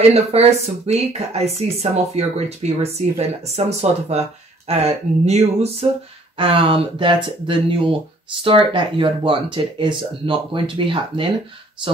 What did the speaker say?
In the first week, I see some of you are going to be receiving some sort of a news that the new start that you had wanted is not going to be happening. So.